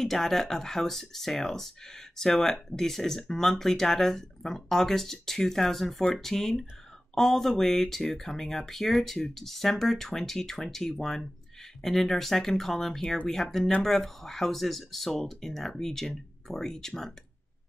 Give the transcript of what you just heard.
Data of house sales. So this is monthly data from August 2014 all the way to coming up here to December 2021. And in our second column here, we have the number of houses sold in that region for each month.